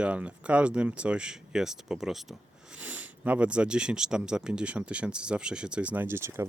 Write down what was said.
Idealny. W każdym coś jest po prostu. Nawet za 10 czy tam za 50 tysięcy zawsze się coś znajdzie ciekawego.